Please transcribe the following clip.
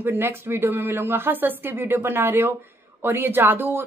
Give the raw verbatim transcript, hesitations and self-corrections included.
फिर next video में मिलूंगा। हंस हंस के वीडियो बना रहे हो और ये जादू।